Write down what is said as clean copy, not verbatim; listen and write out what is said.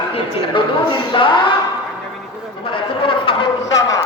মিন হুদুদিল্লাহ। তোমার এত বড় সাহস উসামা।